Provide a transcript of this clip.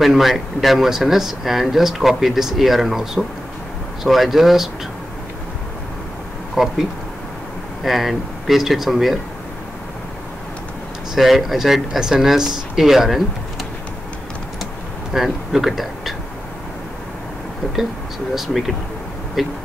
Open my demo SNS and just copy this ARN also. So I just copy and paste it somewhere. Say I said SNS ARN, and look at that. Okay, so just make it big.